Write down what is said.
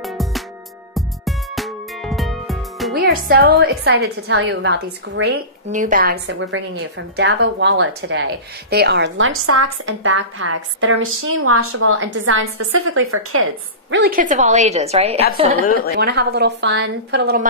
We are so excited to tell you about these great new bags that we're bringing you from Dabba Walla today. They are lunch sacks and backpacks that are machine washable and designed specifically for kids. Really kids of all ages, right? Absolutely. You want to have a little fun, put a little money.